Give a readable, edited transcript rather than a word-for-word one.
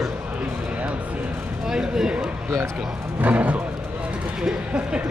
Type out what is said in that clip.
Yeah, it's good.